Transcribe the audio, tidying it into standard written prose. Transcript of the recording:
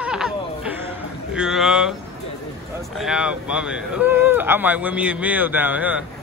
You know? I am bumming. Ooh, I might win me a meal down here.